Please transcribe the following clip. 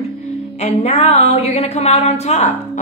And now you're going to come out on top.